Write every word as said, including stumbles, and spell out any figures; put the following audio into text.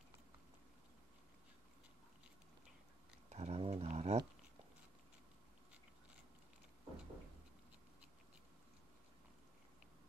다랑어 나와라.